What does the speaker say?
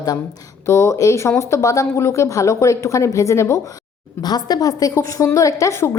তো এই সমস্ত বাদামগুলোকে ভালো করে একটুখানি ভেজে নেব। ভাজতে ভাজতে খুব সুন্দর একটা সুঘ্রাণ।